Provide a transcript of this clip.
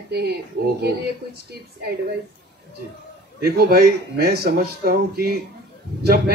हैं, उनके लिए कुछ टिप्स, एडवाइस। जी देखो भाई, मैं समझता हूँ कि जब मैं